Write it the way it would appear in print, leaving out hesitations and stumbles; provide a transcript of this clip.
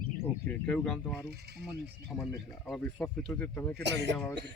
Okay, કયું ગામ તમારું? અમરનેસડા. હવે વિશ્વાસ 77 તમે કેટલા વીઘા વાવેતર?